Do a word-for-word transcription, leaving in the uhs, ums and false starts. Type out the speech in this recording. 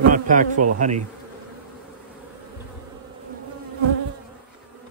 Not packed full of honey.